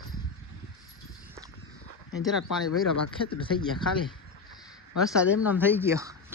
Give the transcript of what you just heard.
એ જરાક પાણી ભર્યા, બાકી ખેતર થઈ ગયા ખાલી. વરસાદ એમનામ થઈ ગયો.